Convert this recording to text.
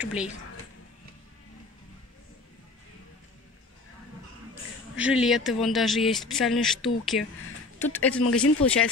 Рублей. Жилеты, вон даже есть специальные штуки. Тут этот магазин, получается,